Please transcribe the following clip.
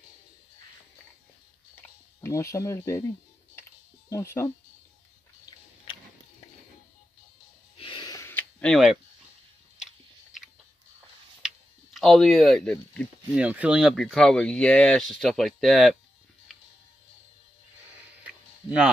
You want some of this, baby? Want some? Anyway, all the you know, filling up your car with gas and stuff like that. Nah.